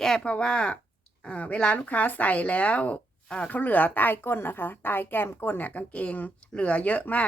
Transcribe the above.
ก้เพราะว่า เวลาลูกค้าใส่แล้วเขาเหลือใต้ก้นนะคะ ใต้แก้มก้นเนี่ยกางเกงเหลือเยอะมาก